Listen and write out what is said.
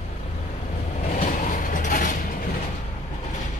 (no speech)